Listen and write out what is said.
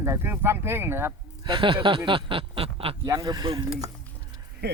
ก็คือฟังเพลงนะครับ เสียงก็บึ้มอยู่